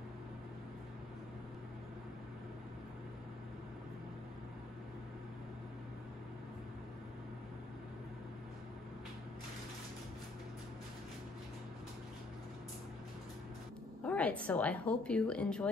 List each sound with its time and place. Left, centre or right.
14.0 s speech: centre